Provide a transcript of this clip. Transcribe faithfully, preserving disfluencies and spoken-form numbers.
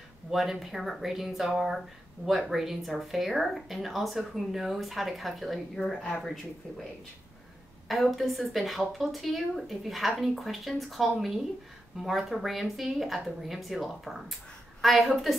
What impairment ratings are, what ratings are fair, and also who knows how to calculate your average weekly wage. I hope this has been helpful to you. If you have any questions, call me, Martha Ramsey at the Ramsey Law Firm. I hope this